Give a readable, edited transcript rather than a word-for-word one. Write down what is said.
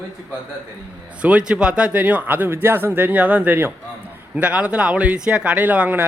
சுவைச்சு பார்த்தா தெரியுங்க. சுவைச்சு பார்த்தா தெரியும். அது வித்தியாசம் தெரிஞ்சால் தான் தெரியும். ஆமாம். இந்த காலத்தில் அவ்வளோ ஈஸியாக கடையில் வாங்கின.